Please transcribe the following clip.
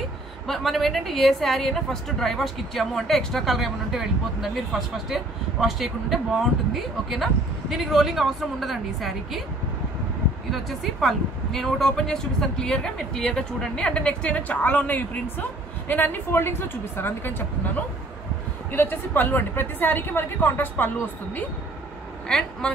మనం ఏంటంటే ఏ శారీ అయినా ఫస్ట్ డ్రై వాష్కి ఇచ్చాము అంటే ఎక్స్ట్రా కలర్ ఏమైనా ఉంటే వెళ్ళిపోతుందండి. మీరు ఫస్టే వాష్ చేయకుండా ఉంటే బాగుంటుంది, ఓకేనా. దీనికి రోలింగ్ అవసరం ఉండదండి ఈ శారీకి. ఇది వచ్చేసి పళ్ళు. నేను ఒకటి ఓపెన్ చేసి చూపిస్తాను క్లియర్గా, మీరు క్లియర్గా చూడండి. అంటే నెక్స్ట్ అయినా చాలా ఉన్నాయి ఈ ప్రింట్స్, నేను అన్ని ఫోల్డింగ్స్లో చూపిస్తాను, అందుకని చెప్తున్నాను. ఇది వచ్చేసి పళ్ళు అండి. ప్రతి శారీకి మనకి కాంట్రాస్ట్ పళ్ళు వస్తుంది. అండ్ మన